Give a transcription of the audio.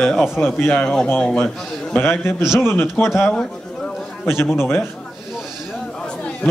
Afgelopen jaren allemaal bereikt hebben. We zullen het kort houden, want je moet nog weg.